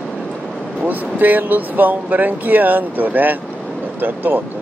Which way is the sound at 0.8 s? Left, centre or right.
Right.